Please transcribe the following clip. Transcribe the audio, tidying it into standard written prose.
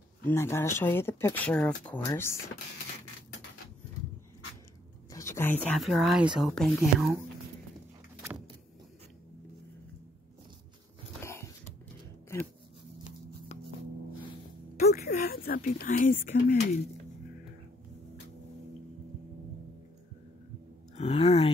And I gotta show you the picture, of course. So you guys have your eyes open now. Okay. Gotta poke your heads up, you guys. Come in. All right.